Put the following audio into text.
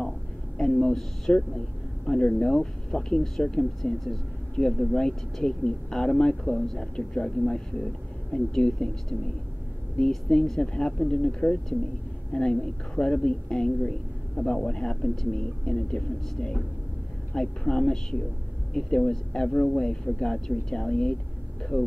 And most certainly, under no fucking circumstances do you have the right to take me out of my clothes after drugging my food and do things to me. These things have happened and occurred to me, and I'm incredibly angry about what happened to me in a different state. I promise you, if there was ever a way for God to retaliate, COVID.